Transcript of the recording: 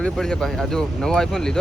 પડશે ભાઈ. આ જો નવો આઈફોન લીધો.